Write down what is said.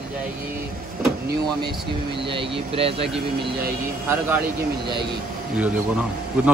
मिल जाएगी, new amaze की भी मिल जाएगी, ब्रेजा की भी मिल जाएगी, हर गाड़ी की मिल जाएगी। ये देखो ना कितना।